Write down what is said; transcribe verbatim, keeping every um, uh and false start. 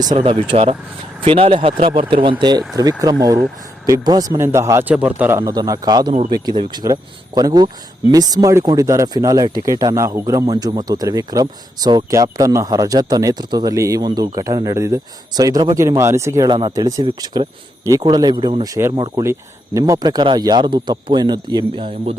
ಬೇಸರದ ವಿಚಾರ. ಫಿನಾಲೆ ಹತ್ರ ಬರ್ತಿರುವಂತೆ ತ್ರಿವಿಕ್ರಮ್ ಅವರು ಬಿಗ್ ಬಾಸ್ ಮನೆಯಿಂದ ಆಚೆ ಬರ್ತಾರ ಅನ್ನೋದನ್ನ ಕಾದು ನೋಡಬೇಕಿದೆ ವೀಕ್ಷಕರೇ. ಕೊನೆಗೂ ಮಿಸ್ ಮಾಡಿಕೊಂಡಿದ್ದಾರೆ ಫಿನಾಲೆ ಟಿಕೆಟ್ ಅನ್ನ ಉಗ್ರಂ ಮಂಜು ಮತ್ತು ತ್ರಿವಿಕ್ರಮ್. ಸೊ ಕ್ಯಾಪ್ಟನ್ ರಜತ್ ನೇತೃತ್ವದಲ್ಲಿ ಈ ಒಂದು ಘಟನೆ ನಡೆದಿದೆ. ಸೊ ಇದರ ಬಗ್ಗೆ ನಿಮ್ಮ ಅನಿಸಿಕೆಗಳನ್ನು ತಿಳಿಸಿ ವೀಕ್ಷಕರೇ. ಈ ಕೂಡಲೇ ವಿಡಿಯೋವನ್ನು ಶೇರ್ ಮಾಡ್ಕೊಳ್ಳಿ. ನಿಮ್ಮ ಪ್ರಕಾರ ಯಾರದು ತಪ್ಪು ಎನ್ನೋದು ಎಂಬುದು.